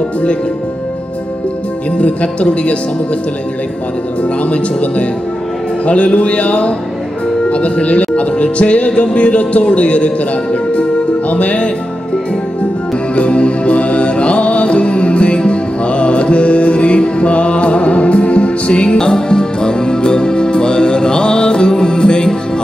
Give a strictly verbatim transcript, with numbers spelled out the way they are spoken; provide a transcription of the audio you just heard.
பிள்ளைகள் இன்று கர்த்தருடைய சமூகத்தில் இளைப்பாறுகிறார். ஆமென் சொல்லுங்க. ஹல்லேலூயா. அவர்கள் அவர்கள் ஜெய கம்பீரத்தோடு இருக்கிறார்கள். ஆமென். பங்கம் வராதுன்னை ஆதரிப்பார். சிங்கம் பங்கம் வராதுன்னை.